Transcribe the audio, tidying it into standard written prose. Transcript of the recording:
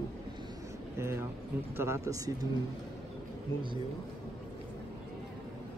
Trata-se de um museu.